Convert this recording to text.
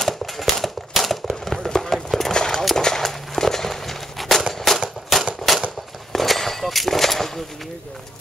Talk to the guys over here, guys.